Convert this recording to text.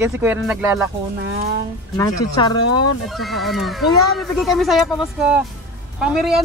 Yan si Kuya na naglalako ng chicharon at saka ano. Kuya, bibigay kami sa'yo pamasko. Pamerienda.